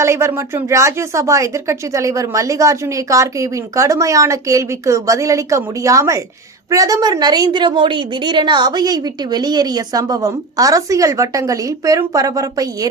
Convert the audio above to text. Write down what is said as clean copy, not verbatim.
தலைவர் மற்றும் ராஜ்யசபா எதிர்க்கட்சித் தலைவர் மல்லிகார்ஜுனே கார்கேவின் கடுமையான கேள்விக்கு பதிலளிக்க முடியாமல் பிரதமர் நரேந்திர மோடி திடீரென அவையை விட்டு வெளியேறிய சம்பவம் அரசியல் வட்டங்களில் பெரும் பரபரப்பை.